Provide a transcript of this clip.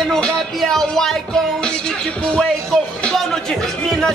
No rap é o Icon, e tipo Akon, dono de Minas.